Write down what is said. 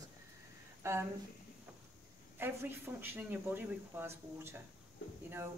Every function in your body requires water. You know,